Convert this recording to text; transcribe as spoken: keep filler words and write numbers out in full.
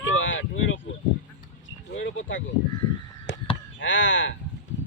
হ্যাঁ, টোয়ের ওপর, টোয়ের ওপর থাকো। হ্যাঁ।